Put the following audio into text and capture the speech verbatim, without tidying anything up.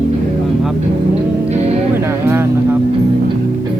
ครับโอ้ยหน้างานนะครับ